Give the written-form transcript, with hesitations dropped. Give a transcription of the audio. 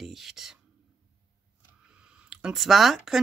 dicht. Und zwar könnt